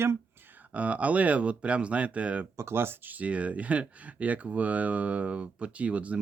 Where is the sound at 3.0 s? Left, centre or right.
Right.